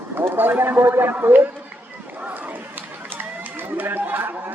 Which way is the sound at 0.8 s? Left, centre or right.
Right.